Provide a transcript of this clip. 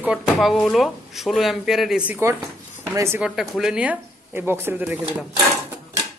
কটটা পাবো হলো 16 অ্যাম্পিয়ারের এসি কট। আমরা এসি কটটা খুলে নিয়ে এই বক্সের ভিতরে রেখে দিলাম।